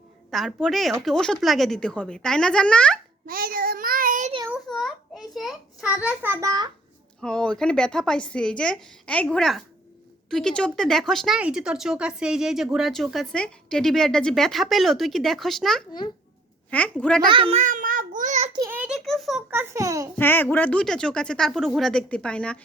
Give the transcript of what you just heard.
তারপরে ওকে ওষুধ লাগিয়ে দিতে হবে, তাই না জান্নাত? মা, এই যে ওষুধ, এই যে সাদা সাদা। ও, এখানে ব্যথা পাইছে। এই যে, এই ঘোড়া, তুই কি চোখতে দেখোস না? এই যে তোর চোখ আছে, এই যে ঘোড়ার চোখ আছে, টেডি বিয়ারটা যে ব্যথা পেলো, তুই কি দেখোস না? হ্যাঁ, ঘোড়াটা মা, মা, মা, ঘোড়া কি এইদিকে চোখ আছে? হ্যাঁ, ঘোড়া দুইটা চোখ আছে, তারপরেও ঘোড়া দেখতে পায় না।